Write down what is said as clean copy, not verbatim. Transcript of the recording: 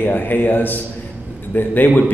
Heahas, they would